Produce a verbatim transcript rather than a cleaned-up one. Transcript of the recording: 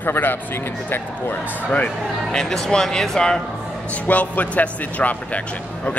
Covered up so you can protect the ports. Right. And this one is our twelve foot tested drop protection. Okay.